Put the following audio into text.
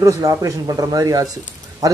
ஹைட்ரோசில் operation பண்ணுற மாதிரி ஆச்சு. அது.